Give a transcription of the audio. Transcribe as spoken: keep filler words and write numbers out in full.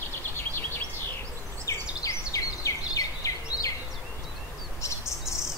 (no speech)